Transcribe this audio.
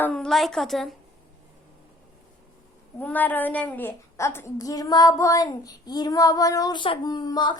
Like atın. Bunlar önemli. Zaten 20 abone olursak max.